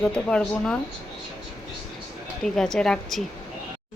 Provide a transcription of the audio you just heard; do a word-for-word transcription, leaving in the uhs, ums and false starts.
এগোতে পারবো না। ঠিক আছে, রাখছি।